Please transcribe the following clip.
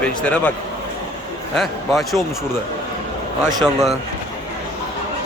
Bençlere bak. Heh, bahçe olmuş burada. Maşallah.